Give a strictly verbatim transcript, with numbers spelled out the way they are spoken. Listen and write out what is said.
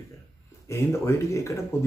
ඒ හින්දා ඔය ටික එකට පොදි.